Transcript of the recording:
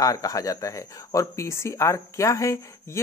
कहा जाता है। और PCR क्या है ये?